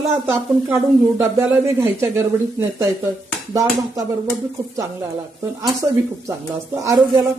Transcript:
आता आपण काढून घेऊ. डब्याला बी घाईच्या गडबडीत नेता येतं, डाळ भाताबरोबर बी खूप चांगलं लागतं, असं बी खूप चांगलं असतं आरोग्याला.